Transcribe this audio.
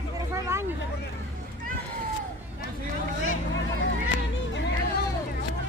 Pero fue al baño.